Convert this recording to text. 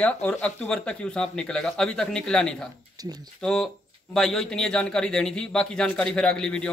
और अक्टूबर तक यू सांप निकलेगा, अभी तक निकला नहीं था। ठीक है। तो भाइयों इतनी जानकारी देनी थी, बाकी जानकारी फिर अगली वीडियो।